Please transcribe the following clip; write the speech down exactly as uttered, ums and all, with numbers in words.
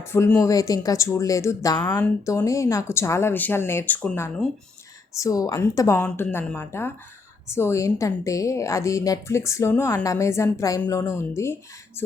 Full movie అయితే ఇంకా చూడలేదు. దాంతోనే నాకు చాలా విషయాలు నేర్చుకున్నాను. సో అంత బాగుంటుందన్నమాట. సో ఏంటంటే అది నెట్ఫ్లిక్స్లోను అండ్ అమెజాన్ ప్రైమ్లోనూ ఉంది. సో.